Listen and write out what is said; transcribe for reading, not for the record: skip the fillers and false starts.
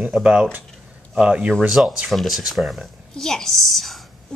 About your results from this experiment? Yes.